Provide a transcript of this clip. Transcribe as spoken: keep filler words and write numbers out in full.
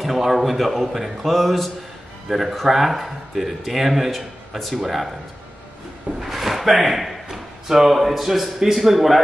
Can our window open and close? Did it crack? Did it damage? Let's see what happened. Bang! So it's just basically what I